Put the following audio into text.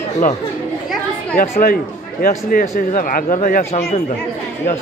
ल, एक्सले यसलाई भाग गर्दा एक्स आउँछ नि त। एक्स।